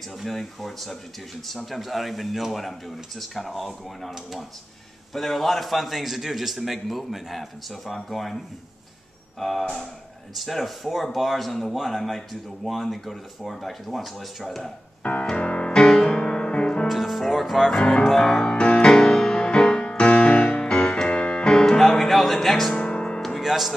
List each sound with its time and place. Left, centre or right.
0.2 s speech: centre
9.4 s speech: centre
15.2 s music: left
16.8 s music: centre
17.3 s speech: centre
18.2 s music: centre
21.8 s music: centre
22.8 s music: left
23.4 s speech: centre